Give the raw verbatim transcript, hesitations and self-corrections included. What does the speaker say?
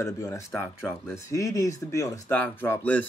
Better be on that stock drop list. He needs to be on a stock drop list.